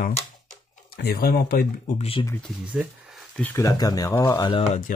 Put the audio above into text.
Hein. N'est vraiment pas obligé de l'utiliser, puisque la caméra elle a